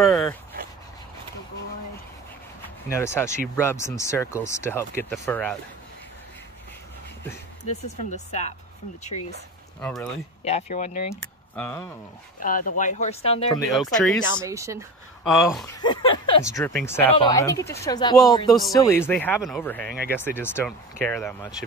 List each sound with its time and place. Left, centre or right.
0.0 s dog: centre
2.9 s speech: centre
7.6 s speech: left
9.8 s speech: centre
10.4 s speech: left
11.5 s speech: centre
12.4 s speech: left
13.7 s speech: centre
14.4 s speech: centre
15.7 s speech: centre
19.9 s speech: right
20.2 s speech: centre